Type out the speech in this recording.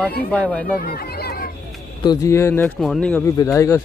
बाकी bye bye, love you. तो जी है नेक्स्ट मॉर्निंग, अभी विदाई का।